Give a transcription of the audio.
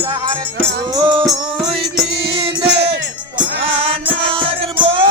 ওই দিনে।